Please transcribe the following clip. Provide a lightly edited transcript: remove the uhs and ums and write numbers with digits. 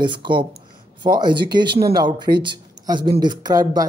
Telescope for education and outreach has been described by